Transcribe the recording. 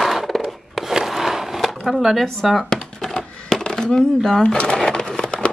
Alla dessa runda.